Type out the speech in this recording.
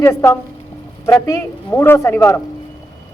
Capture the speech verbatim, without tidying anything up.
చేస్తాం? ప్రతి మూడో శనివారం.